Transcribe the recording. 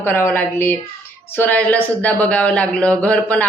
करावं लागले, स्वराजला सुद्धा बघावं लागलं, घर पण.